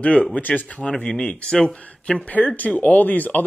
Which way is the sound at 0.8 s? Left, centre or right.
Left.